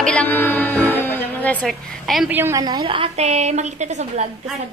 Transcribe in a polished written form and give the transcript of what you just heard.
Kabilang resort. Ayan po yung ano, hello ate, makikita ito sa vlog. Kasi.